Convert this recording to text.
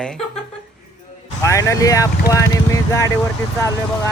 Finally आप्पा आणि मी गाडीवरती चाललोय बघा.